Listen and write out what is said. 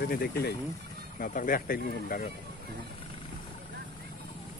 দেখিলেই না থাকলে একটা।